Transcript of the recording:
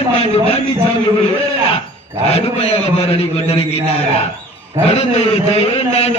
பாண்டிசாமி கடுமையாக போராடி கொண்டிருக்கிறார். கடந்த 2 ஆண்டு.